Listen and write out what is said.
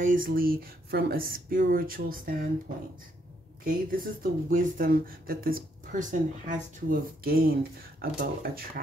Wisely from a spiritual standpoint. Okay, this is the wisdom that this person has to have gained about attraction.